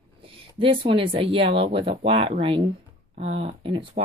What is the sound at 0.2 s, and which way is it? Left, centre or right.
Speech, right.